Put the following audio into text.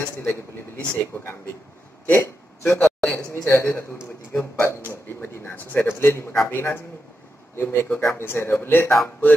Still lagi boleh beli seekor kambing. Okay, so kalau tengok sini saya ada 1, 2, 3, 4, 5, 5 dinar. So saya dah beli 5 kambing lah sini. 5 ekor kambing saya dah beli tanpa.